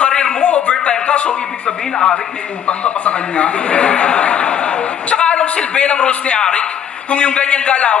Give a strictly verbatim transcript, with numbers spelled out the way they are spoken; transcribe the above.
Career mo, overtime ka, so ibig sabihin na Arik, may utang ka pa sa kanya. Tsaka anong silbi ng rules ni Arik kung yung ganyang galaw?